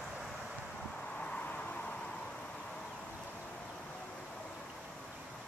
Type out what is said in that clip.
(no speech)